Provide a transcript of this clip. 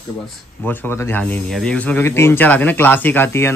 के पास? वॉच का पता ध्यान ही नहीं है अभी उसमें, क्योंकि 3-4 आती है ना, क्लासिक आती है।